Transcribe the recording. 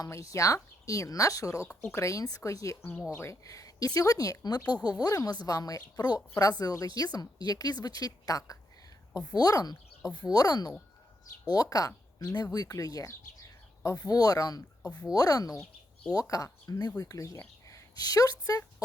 Я і наш урок української мови. І сьогодні ми поговоримо з вами про фразеологізм, який звучить так: Ворон ворону ока не виклює. Ворон ворону ока не виклює. Що ж це?